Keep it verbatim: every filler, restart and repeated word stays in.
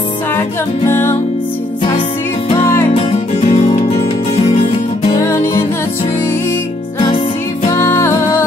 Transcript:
Inside the mountains, I see fire burning the trees. I see fire.